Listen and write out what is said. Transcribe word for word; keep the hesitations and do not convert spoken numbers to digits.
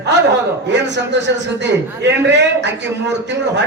ಹೌದು ಹೌದು. ಏನ್ ಸಂತೋಷದ ಸುದ್ದಿ? ಏನ್ರಿ? ಆಕಿ ಮೂರ್ ತಿಂಗಳು.